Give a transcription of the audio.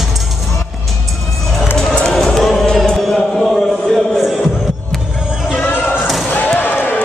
Come on, Russell, get up there.